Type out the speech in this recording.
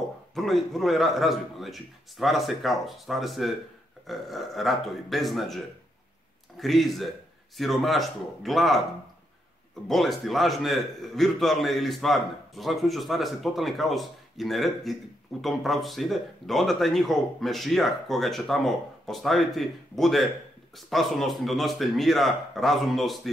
Vrlo je razvidno, znači, stvara se kaos, stvara se ratovi, beznađe, krize, siromaštvo, glad, bolesti lažne, virtualne ili stvarne. U svakom slučaju stvara se totalni kaos i nered i u tom pravcu se ide, da onda taj njihov mešijah koga će tamo postaviti bude spasonosni donositelj mira, razumnosti.